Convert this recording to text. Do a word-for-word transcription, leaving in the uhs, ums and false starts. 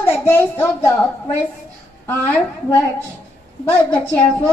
The days of the oppressed are wretched, but the cheerful.